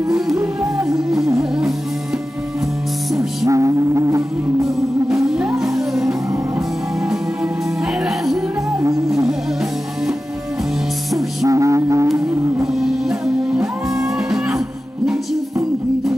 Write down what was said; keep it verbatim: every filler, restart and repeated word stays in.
So human. So human. Plant your feet.